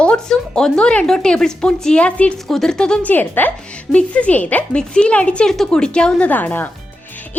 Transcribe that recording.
ഓട്സും 1-2 table spoon chia seeds കുതിർത്തതും ചേർത്ത് mix ചെയ്ത് മിക്സിയിൽ അടിച്ചെടുത്ത് കുടിക്കാവുന്നതാണ്.